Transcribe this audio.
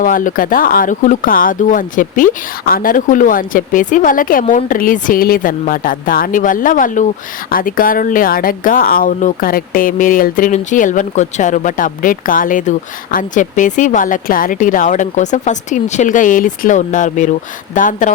వాళ్ళు కదా, అర్హులు కాదు అని చెప్పి, అనర్హులు అని చెప్పేసి వాళ్ళకి అమౌంట్ రిలీజ్ చేయలేదన్నమాట. దానివల్ల వాళ్ళు అధికారుల్ని అడగ్గా, అవును కరెక్టే, మీరు L3 నుంచి L1కి వచ్చారు, బట్ అప్డేట్ కాలేదు అని చెప్పేసి వాళ్ళ క్లారిటీ రావడం కోసం ఫస్ట్ ఇనిషియల్గా ఏ లిస్ట్లో ఉన్నారు మీరు, దాని తర్వాత.